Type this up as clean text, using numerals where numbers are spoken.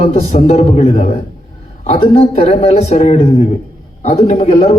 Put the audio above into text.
ಅಂತ ಸಂದರ್ಭಗಳಿದಾವೆ. ಅದನ್ನ ತೆರೆ ಮೇಲೆ ಸೆರೆ ಹಿಡಿದಿದ್ದೀವಿ. ಅದು ನಿಮಗೆಲ್ಲರಿಗೂ.